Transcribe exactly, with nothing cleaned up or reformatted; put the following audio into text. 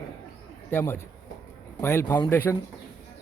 તેમજ પહેલ ફાઉન્ડેશન.